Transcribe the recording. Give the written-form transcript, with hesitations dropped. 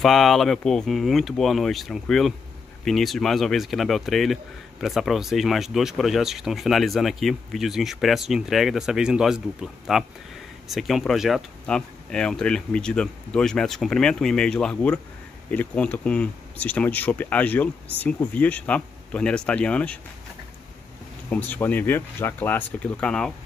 Fala, meu povo, muito boa noite, tranquilo? Vinícius mais uma vez aqui na Bel Trailer, prestar para vocês mais dois projetos que estamos finalizando aqui, videozinho expresso de entrega, dessa vez em dose dupla, tá? Esse aqui é um projeto, tá? É um trailer medida 2 metros de comprimento, 1,5 de largura. Ele conta com um sistema de chope a gelo, 5 vias, tá? Torneiras italianas, como vocês podem ver, já clássico aqui do canal.